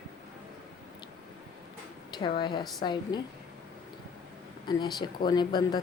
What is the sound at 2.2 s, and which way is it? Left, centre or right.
Speech, centre.